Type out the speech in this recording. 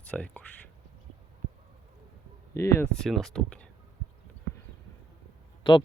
Цей кущ. І ці наступні. Тобто